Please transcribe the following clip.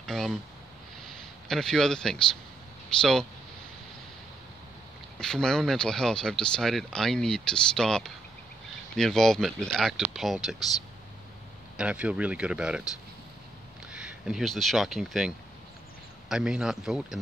And a few other things. So, for my own mental health, I've decided I need to stop the involvement with active politics. And I feel really good about it. And here's the shocking thing. I may not vote in